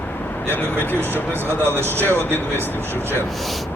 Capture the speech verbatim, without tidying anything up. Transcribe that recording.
Я би хотів, щоб ми згадали ще один вислів Шевченка.